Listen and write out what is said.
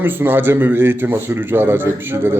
Musun acemi eğitime sürücü aracı bir şeyler.